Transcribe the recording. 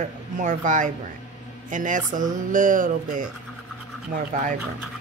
More vibrant. And that's a little bit more vibrant.